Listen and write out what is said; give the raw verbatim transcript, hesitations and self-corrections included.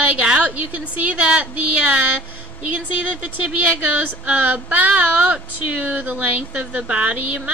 Leg out, you can see that the uh, you can see that the tibia goes about to the length of the body. You might